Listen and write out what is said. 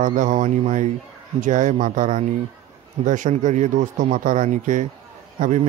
शारदा भवानी माई, जय माता रानी। दर्शन करिए दोस्तों माता रानी के। अभी मैं।